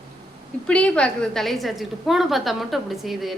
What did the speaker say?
இப்படியே பார்க்குது, தலையை சாய்ச்சிக்கிட்டு. போனை பார்த்தா மட்டும் அப்படி செய்யுது.